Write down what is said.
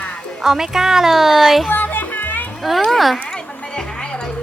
อ๋อไม่กล้าเลย เออ มันไม่ได้หายอะไร